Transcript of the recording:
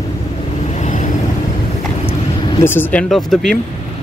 This is end of the beam.